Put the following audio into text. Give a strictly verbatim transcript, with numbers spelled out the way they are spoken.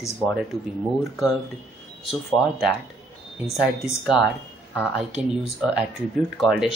This border to be more curved. So for that, inside this card, uh, I can use a attribute called as